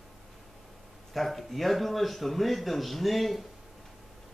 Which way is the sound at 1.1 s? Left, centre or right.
Centre.